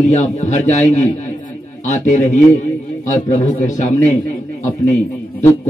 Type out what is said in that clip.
झोलियां भर जाएंगी। आते रहिए और प्रभु के सामने अपने दुख।